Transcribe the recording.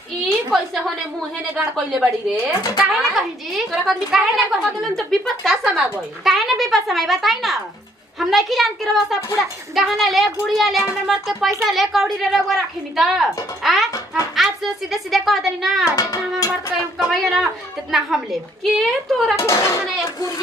ई कैसे होने मुहे ने गाड़ कइले बड़ी रे? काहे ना कहीं जी? तोरा कदमी काहे ना कहीं? कदम तो विपत का समा गई? काहे ना विपद समय बताई ना। हम नहीं की जान के रहो सब पूरा गहना ले, गुड़िया ले, हमर मर्द के पैसा ले, कौड़ी ले रउआ रखेनी त। आ हम आज से सीधे सीधे कह देनी ना, जितना हमर मर्द के कमाई है ना तितना हम लेब। के तोरा के गहना या गुड़िया?